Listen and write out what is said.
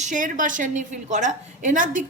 শের বা শেরনি ফিল করা, এনার দিক।